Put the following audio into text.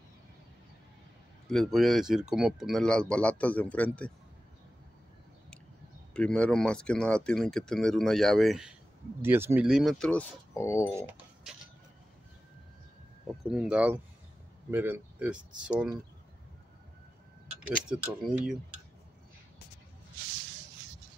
Les voy a decir cómo poner las balatas de enfrente. Primero, más que nada, tienen que tener una llave 10 milímetros o con un dado. Miren, son este tornillo.